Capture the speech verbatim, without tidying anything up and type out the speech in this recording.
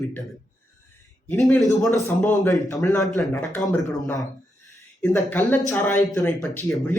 விட்டது. இனிமேல் இது போன்ற சம்பவங்கள் தமிழ்நாட்டில் நடக்காமல் இருக்கணும்னா இந்த கள்ளச்சாராயத்தினை பற்றிய விழி.